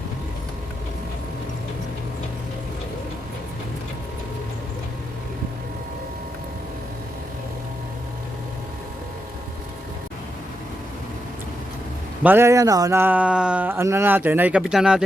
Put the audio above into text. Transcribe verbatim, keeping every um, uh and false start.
Bale, ayan o, na ano na natin, naikabit na natin.